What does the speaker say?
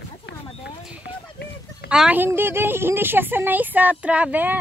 Ah, hindi siya sanay sa travel.